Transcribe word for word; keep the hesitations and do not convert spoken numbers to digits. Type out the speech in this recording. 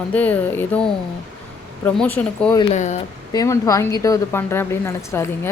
வந்து எதுவும் ப்ரொமோஷனுக்கோ இல்லை பேமெண்ட் வாங்கிட்டோ இது பண்ணுறேன் அப்படின்னு நினச்சிடாதீங்க.